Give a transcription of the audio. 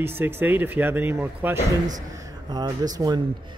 368 if you have any more questions. This one